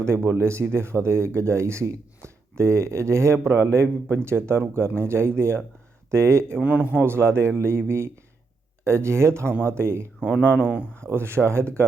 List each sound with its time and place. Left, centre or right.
0.0 s speech: right
6.6 s a man's voice: right
7.0 s speech: right
10.5 s a man's voice: right
11.1 s speech: right